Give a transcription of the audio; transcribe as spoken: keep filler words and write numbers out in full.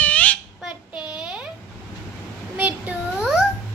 पट्टे, मिट्टू।